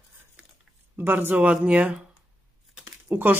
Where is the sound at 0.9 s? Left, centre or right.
Right.